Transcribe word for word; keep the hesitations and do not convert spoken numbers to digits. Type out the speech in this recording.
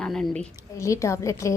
Daily టాబ్లెట్లు.